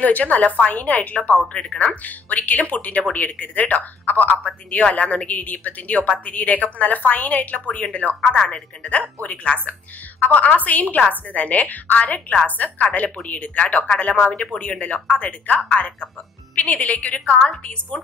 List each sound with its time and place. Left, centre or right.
0.0 s speech: left
1.5 s speech: centre
1.9 s speech: left